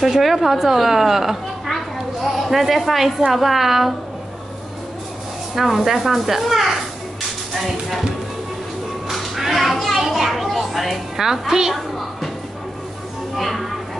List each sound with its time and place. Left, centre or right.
0.0 s a woman's voice: centre
5.5 s speech: centre
9.1 s children playing: centre
9.9 s children playing: centre
11.1 s a woman's voice: centre
13.4 s speech: centre